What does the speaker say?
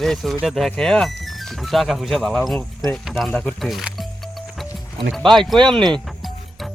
এই ছবিটা দেখে কিছু টাকা পয়সা ভালো মতে ধান্দা করতে হবে অনেক। ভাই, কই আপনি?